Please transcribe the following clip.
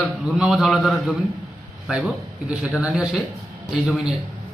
নূর মোহাম্মদ হাওলাদারের জমিন পাইব, কিন্তু সেটা না নিয়ে সে এই জমিনে।